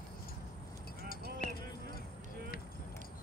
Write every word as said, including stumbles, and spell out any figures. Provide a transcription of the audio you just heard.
Good.